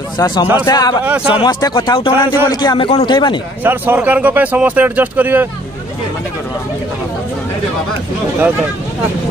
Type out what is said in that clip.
Sir, ସମସ୍ତେ କଥା ଉଠାଉନାହାନ୍ତି ବୋଲିକି ଆମେ କ'ଣ ଉଠେଇବାନି? ସାର୍, ସରକାରଙ୍କ ପାଇଁ ସମସ୍ତେ ଆଡଜଷ୍ଟ କରିବେ।